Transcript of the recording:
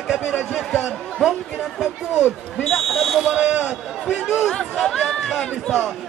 كبيرة جدا، ممكن أن تكون من أحلى المباريات في نسختها الخامسة.